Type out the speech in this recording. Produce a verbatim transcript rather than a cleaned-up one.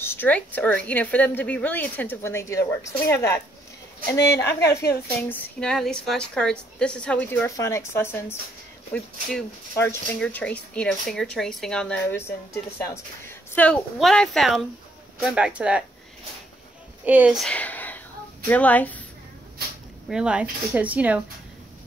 Strict, or, you know, for them to be really attentive when they do their work. So we have that. And then I've got a few other things. You know, I have these flashcards. This is how we do our phonics lessons. We do large finger trace, you know, finger tracing on those and do the sounds. So what I found, going back to that, is real life, real life, because, you know,